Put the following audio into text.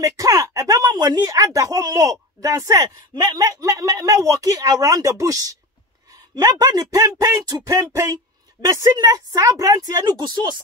Meka ɛbɛma mo ani ada hɔ more than sɛ mɛ walk around the bush. Mɛba ne pempen to pempen. Besi nnɛ saa aberanteɛ no gu so.